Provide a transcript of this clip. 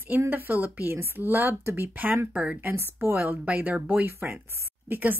In the Philippines love to be pampered and spoiled by their boyfriends because